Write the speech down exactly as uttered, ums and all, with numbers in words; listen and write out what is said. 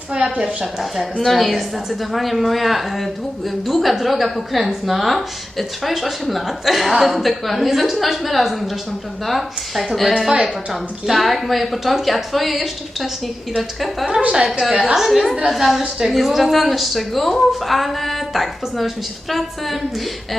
Twoja pierwsza praca jako No nie, jest zdecydowanie moja długa droga pokrętna. Trwa już osiem lat. Wow. Dokładnie. Zaczynałyśmy razem zresztą, prawda? Tak, to były Twoje początki. Tak, moje początki, a Twoje jeszcze wcześniej chwileczkę, tak? Troszeczkę, ale nie zdradzamy szczegółów. Nie zdradzamy szczegółów, ale tak, poznałyśmy się w pracy. Mhm.